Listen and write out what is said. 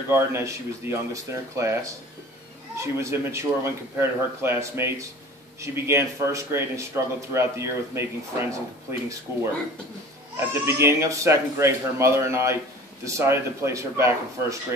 Kindergarten as she was the youngest in her class. She was immature when compared to her classmates. She began first grade and struggled throughout the year with making friends and completing schoolwork. At the beginning of second grade, her mother and I decided to place her back in first grade.